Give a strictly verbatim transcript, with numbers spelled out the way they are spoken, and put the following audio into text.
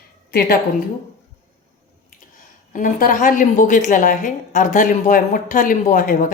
ते टाकून घेऊ. नंतर हा लिंबू घेतलेला आहे, अर्धा लिंबू आहे, मोठा लिंबू आहे बघा.